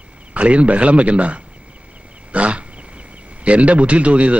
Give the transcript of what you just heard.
അളിയൻ ബഹളം വെക്കണ്ട. എന്റെ ബുദ്ധിയിൽ തോന്നിയത്.